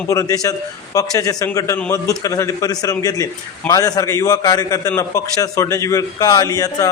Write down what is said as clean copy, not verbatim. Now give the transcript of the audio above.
संपूर्ण देशात पक्षाचे संघटन मजबूत करण्यासाठी परिश्रम घेतले. माझ्यासारख्या युवा कार्यकर्त्यांना पक्ष सोडण्याची वेळ का आली याचा.